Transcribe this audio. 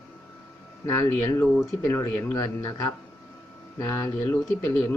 นะเหรียญรูที่เป็นเหรียญเงินนะครับ นะเหรียญรูที่เป็นเหรียญ